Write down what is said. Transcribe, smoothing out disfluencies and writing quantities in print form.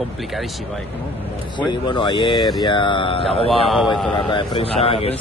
Complicadísima ahí, ¿no? Sí, bueno, ayer ya Jagoba hizo la rueda de prensa, que